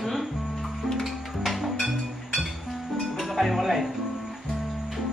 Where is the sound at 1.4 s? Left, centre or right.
Centre.